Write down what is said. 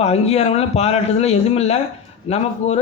அங்கீகாரம் இல்லை, பாராட்டுதல் எதுவும் இல்லை. நமக்கு ஒரு.